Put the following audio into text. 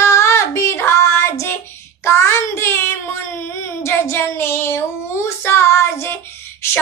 बिराजे, कांधे मुंज जनेऊ साजे।